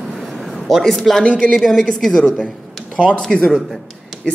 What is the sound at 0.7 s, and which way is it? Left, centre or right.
Speech, centre.